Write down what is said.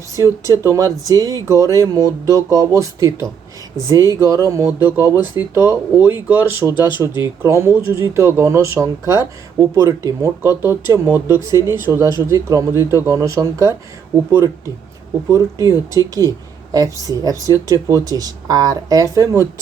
FC হচ্ছে তোমার যেই ঘরে মধ্যক অবস্থিত, যেই ঘর মধ্যক অবস্থিত ওই ঘর সোজাসুজি ক্রমযোজিত গণসংখ্যার উপরেরটি। মোট কত হচ্ছে? মধ্যক শ্রেণী সোজাসুজি ক্রমযোজিত গণসংখ্যার উপরেরটি, উপরেরটি হচ্ছে কি এফসি, এফসি হচ্ছে 25, আর এফএম হচ্ছে।